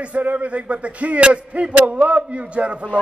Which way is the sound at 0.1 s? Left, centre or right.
Right.